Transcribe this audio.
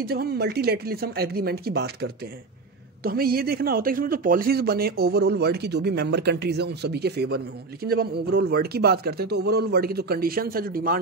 जब हम multilateralism agreement की बात करते हैं तो हमें ये देखना होता है कि इसमें जो पॉलिसीज बने ओवरऑल वर्ल्ड की जो भी मेंबर कंट्रीज हैं उन सभी के फेवर में हो। लेकिन जब हम ओवरऑल वर्ल्ड की बात करते हैं तो ओवरऑल वर्ल्ड की जो कंडीशंस है, जो डिमांड।